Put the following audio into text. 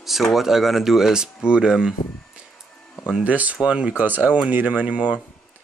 So what I'm gonna do is put them on this one because I won't need them anymore.